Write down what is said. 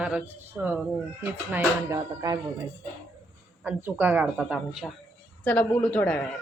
हेच नाही म्हणलं, आता काय बोलायचं? आणि चुका काढतात आमच्या. चला, बोलू थोड्या वेळाने.